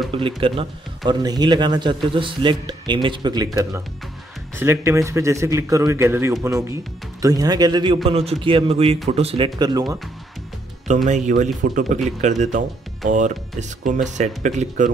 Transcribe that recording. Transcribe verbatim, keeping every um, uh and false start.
पर क्लिक करना और नहीं लगाना चाहते हो तो सिलेक्ट इमेज पे क्लिक करना। सिलेक्ट इमेज पे जैसे क्लिक करोगे गैलरी ओपन होगी। तो यहाँ गैलरी ओपन हो चुकी है। अब मैं कोई एक फ़ोटो सिलेक्ट कर लूँगा, तो मैं ये वाली फ़ोटो पे क्लिक कर देता हूँ और इसको मैं सेट पे क्लिक करूँ।